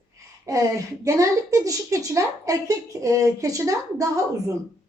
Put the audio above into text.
Genellikle dişi keçiler erkek keçiden daha uzun.